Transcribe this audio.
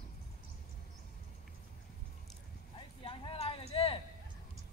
ใช้เสียงใช้อะไรหน่อยดิ